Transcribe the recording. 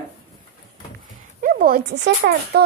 Не бойтесь, это.